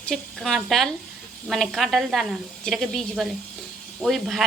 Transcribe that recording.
হচ্ছে কাঁঠাল, মানে কাঁঠাল দানা যেটাকে বীজ বলে, ওই।